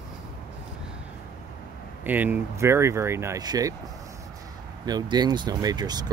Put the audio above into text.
In very, very nice shape. No dings, no major scratches.